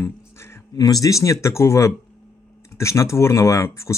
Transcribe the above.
Но здесь нет такого тошнотворного